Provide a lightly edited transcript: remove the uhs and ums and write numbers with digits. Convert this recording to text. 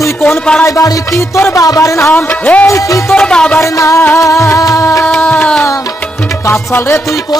তুই কোন পাড়ায় বাড়ি, কি তোর বাবার নাম, এই কি তোর বাবার নাম? কাঁচল রে তুই কোন।